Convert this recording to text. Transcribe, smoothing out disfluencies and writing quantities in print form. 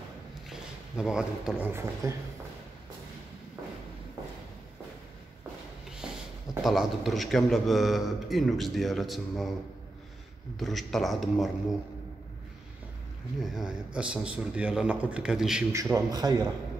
دابا غادي نطلعو فوقي. الطلعة د الدروج كاملة ب inox ديالها تما، الدروج طلعه د marmot، يعني ها هي باسانسور ديالها. أنا قلت لك هادي شي مشروع مخيرة.